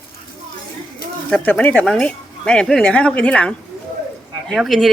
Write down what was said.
เถิบมานี่เถิบมาตรงนี้แม่อย่าพึ่งเดี๋ยวให้เขากินที่หลัง ให้เขากินที